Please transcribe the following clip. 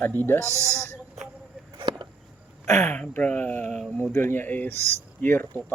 Adidas. Model niya is year.